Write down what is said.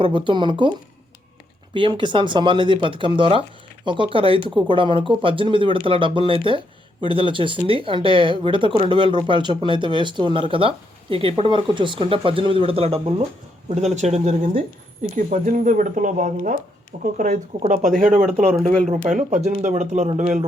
ప్రభుత్వం మనకు పిఎం కిసాన్ సమ్మాన్ నిధి పథకం ద్వారా ఒక్కొక్క రైతుకు కూడా మనకు 18 విడతల డబ్బులను అయితే విడుదల చేసింది. అంటే విడతకు 2000 రూపాయల చొప్పున అయితే వేస్తూ ఉన్నారు కదా. ఇక ఇప్పటి వరకు చూసుకుంటే 18 విడతల డబ్బులను విడుదల చేయడం జరిగింది. ఇక ఈ 18వ విడతలో భాగంగా ఒక్కొక్క రైతుకు కూడా 17వ విడతలో 2000 రూపాయలు, 18వ విడతలో 2000.